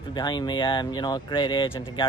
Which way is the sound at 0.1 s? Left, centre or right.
Centre.